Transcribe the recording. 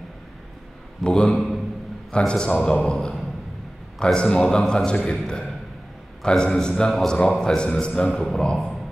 Bugun qancha savdo bo'ldi? Qaysi moldan qancha ketdi? Qaysinisidan ozroq, qaysinisidan ko'proq?